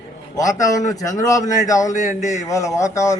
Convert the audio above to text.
వాతావరణం చంద్రబాబు నాయుడు అవలేయండి. ఇవాళ వాతావరణం.